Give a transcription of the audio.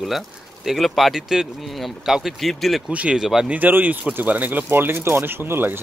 এগুলো পার্টিতে কাউকে গিফট দিলে খুশি হয়ে যাবে, আর নিজেরও ইউজ করতে পারেন। এগুলো পরলে কিন্তু অনেক সুন্দর লাগে।